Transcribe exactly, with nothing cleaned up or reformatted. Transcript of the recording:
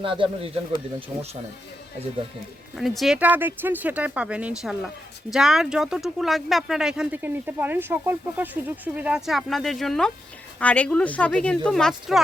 না দিয়ে আপনি রিটার্ন করে দিবেন, সমস্যা নেই। এই যে দেখেন, মানে যেটা দেখছেন সেটাই পাবেন ইনশাল্লাহ। যার যতটুকু লাগবে আপনারা এখান থেকে নিতে পারেন। সকল প্রকার সুযোগ সুবিধা আছে আপনাদের জন্য। আর এগুলো সবই কিন্তু মাত্র।